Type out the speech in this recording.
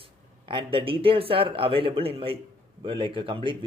And the details are available in my like a complete